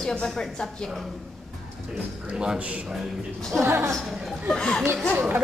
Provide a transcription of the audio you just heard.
Your favorite subject? Lunch. Me too.